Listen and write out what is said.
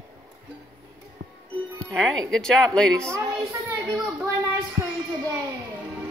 All right, good job, ladies. Mommy, you said that we would blend ice cream today.